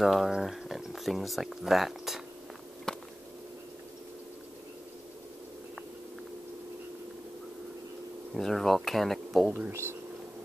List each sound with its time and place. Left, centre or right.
0.0 s speech: centre
2.9 s a sound: centre
8.4 s speech: centre
9.7 s speech: right